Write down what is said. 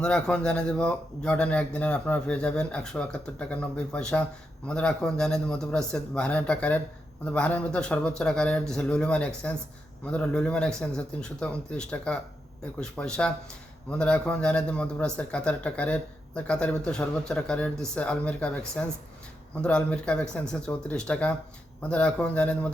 বন্ধুরা, এখন জানিয়ে দেবো জর্ডানের একদিনের আপনারা পেয়ে যাবেন 171 টাকা 90 পয়সা। বন্ধুরা, এখন জানিয়ে দেবো মধ্যপ্রাচ্যের বাহরাইনের টাকা রেট। বন্ধুরা, বাহরাইনের ভিতর সর্বোচ্চ টাকা রেট দিচ্ছে লুলুমান এক্সচেঞ্জ। বন্ধুরা, লুলুমান এক্সচেঞ্জ 329 টাকা 21 পয়সা। বন্ধুরা, এখন জানিয়ে দেবো মধ্যপ্রাচ্যের কাতার টাকা রেট। কাতারের ভিতর সর্বোচ্চ টাকা রেট দিচ্ছে আলমিরকাব এক্সচেঞ্জ। বন্ধুরা, আলমিরকাব এক্সচেঞ্জে 34 টাকা। বন্ধুরা, এখন জানিয়ে দেবো।